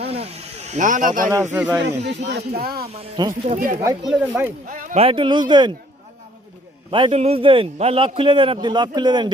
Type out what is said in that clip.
না না, কপালে আছে, যায়নি। ভাই, খুলে দেন ভাই। ভাই, একটু লুজ দেন ভাই, একটু লুজ দেন ভাই, লক খুলে দেন, আপনি লক খুলে দেন।